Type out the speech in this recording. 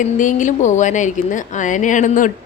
എന്തെങ്കിലും പോകാനായിരിക്കും. ആനയാണെന്ന്.